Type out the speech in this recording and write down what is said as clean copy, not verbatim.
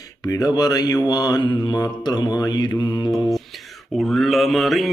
വിട പറയുവാൻ മാത്രമായിരുന്നു. ഉള്ളമറിഞ്ഞ.